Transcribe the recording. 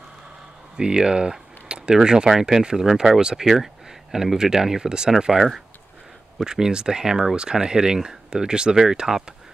The original firing pin for the rimfire was up here, and I moved it down here for the centerfire, which means the hammer was kind of hitting just the very top.